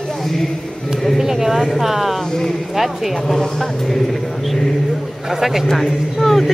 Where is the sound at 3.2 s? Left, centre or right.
Centre.